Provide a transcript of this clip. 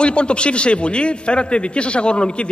Λοιπόν το ψήφισε η Βουλή, φέρατε δική σας αγορονομική.